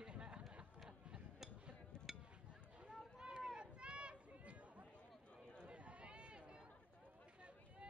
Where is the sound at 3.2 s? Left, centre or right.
Right.